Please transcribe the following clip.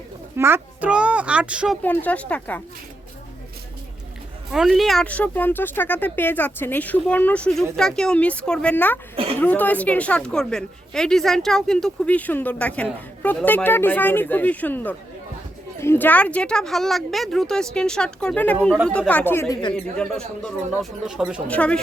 মাত্র 850 টাকা, অনলি 850 টাকাতে পেয়ে যাচ্ছেন। এই সুবর্ণ সুযোগটা কেউ মিস করবেন না, দ্রুত স্ক্রিনশট করবেন। এই ডিজাইনটাও কিন্তু খুবই সুন্দর, দেখেন প্রত্যেকটা ডিজাইনই খুবই সুন্দর। যার যেটা ভাল লাগবে দ্রুত স্ক্রিনশট করবেন এবং দ্রুত পাঠিয়ে দিবেন। এই ডিজাইনটাও সুন্দর, ওড়নাও সুন্দর, সবই সুন্দর। সবই।